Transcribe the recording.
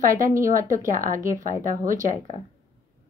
फ़ायदा नहीं हुआ तो क्या आगे फ़ायदा हो जाएगा?